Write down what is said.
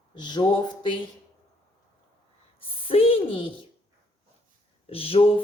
Жовтий, синій, жовтий.